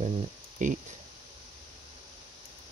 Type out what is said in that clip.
8.